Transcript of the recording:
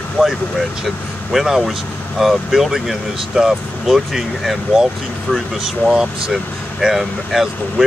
Play the Witch. And when I was building in this stuff, looking and walking through the swamps and as the